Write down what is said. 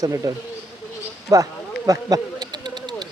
കേട്ടോ. വാ വാ വാ.